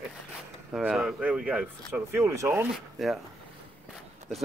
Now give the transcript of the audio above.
So there we go. So the fuel is on. Yeah.